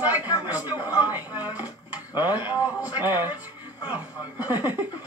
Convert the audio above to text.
That camera's still coming. Huh? Yeah.